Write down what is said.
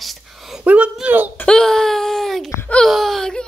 Wait, what? Ugh, ugh.